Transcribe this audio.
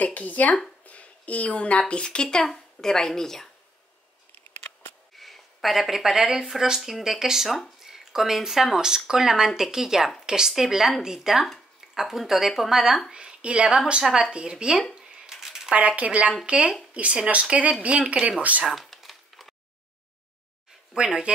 Mantequilla y una pizquita de vainilla. Para preparar el frosting de queso, comenzamos con la mantequilla que esté blandita, a punto de pomada, y la vamos a batir bien para que blanquee y se nos quede bien cremosa. Bueno, ya